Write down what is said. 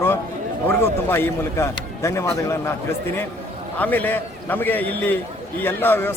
ಅವ್ರಿಗೂ ತುಂಬ ಈ ಮೂಲಕ ಧನ್ಯವಾದಗಳನ್ನು ತಿಳಿಸ್ತೀನಿ. ಆಮೇಲೆ ನಮಗೆ ಇಲ್ಲಿ ಈ ಎಲ್ಲ ವ್ಯವಸ್ಥೆ.